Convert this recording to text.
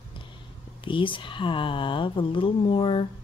These have a little more